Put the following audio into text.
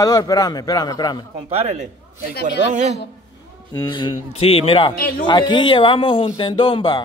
Espérame, espérame, espérame. Compárele. El cuerdón, ¿eh? Sí, mira, aquí llevamos un tendón, va.